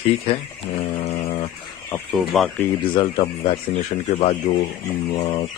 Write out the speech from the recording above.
ठीक है। अब तो बाकी रिज़ल्ट अब वैक्सीनेशन के बाद जो।